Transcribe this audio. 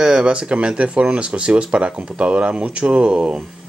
Básicamente fueron exclusivos para computadora mucho.